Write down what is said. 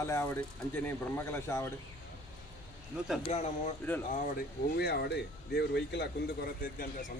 ಆವಡು ಅಂಚನೆ ಬ್ರಹ್ಮಕಲಶ ಆವಡು ನೂತನ ಉಗ್ರಾಣ ಆವಡು ಒವ್ವೇ ಆವಡು ದೇವರು ವೈಕಲ ಕುಂದು ಕೊರತೆ ಅಂತ.